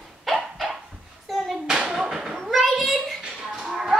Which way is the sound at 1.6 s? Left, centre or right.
Centre.